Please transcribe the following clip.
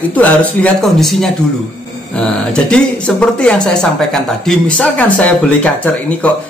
Itu harus lihat kondisinya dulu. Nah, jadi seperti yang saya sampaikan tadi, misalkan saya beli kacer ini kok